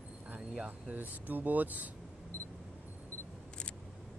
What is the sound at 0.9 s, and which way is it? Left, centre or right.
Speech, right.